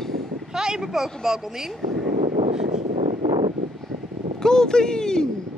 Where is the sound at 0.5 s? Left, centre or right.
Right.